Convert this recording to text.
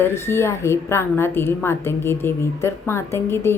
तर ही आहे प्रांगणातील मातंगी देवी. तर मातंगी देवी.